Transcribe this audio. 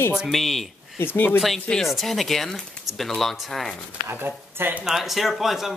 It's me. It's me. We're playing Phase 10 again. It's been a long time. I got 10, 9, 0 points. I'm